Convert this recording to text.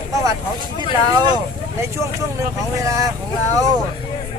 ประวัติของชีวิตเราในช่วงหนึ่งของเวลาของเรา